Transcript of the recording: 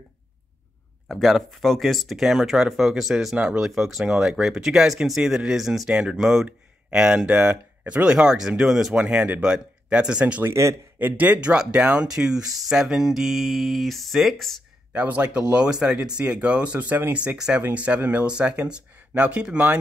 I've got to focus the camera, try to focus it. It's not really focusing all that great, but you guys can see that it is in standard mode. And it's really hard because I'm doing this one-handed, but that's essentially it. It did drop down to 76. That was like the lowest that I did see it go. So 76, 77 milliseconds. Now keep in mind,